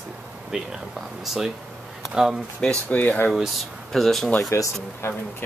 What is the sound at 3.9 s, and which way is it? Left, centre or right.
Speech, centre.